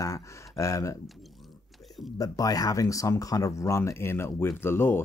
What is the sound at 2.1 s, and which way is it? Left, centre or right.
Speech, left.